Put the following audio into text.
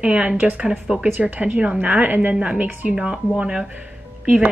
and just kind of focus your attention on that, and then that makes you not want to even